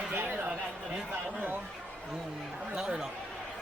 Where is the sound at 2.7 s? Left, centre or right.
Centre.